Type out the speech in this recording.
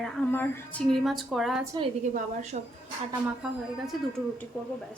আমার চিংড়ি মাছ করা আছে, আর এদিকে বাবার সব আটা মাখা হয়ে গেছে, দুটো রুটি করবো ব্যাস।